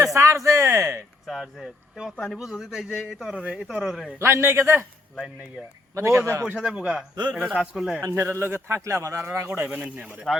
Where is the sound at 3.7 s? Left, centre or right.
Centre.